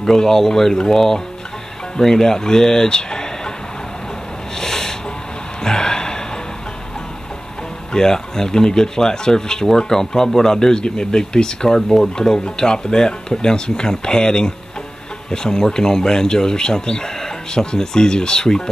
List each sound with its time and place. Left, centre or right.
0.0 s speech: centre
4.6 s a sound: centre
5.6 s gasp: left
7.9 s speech: centre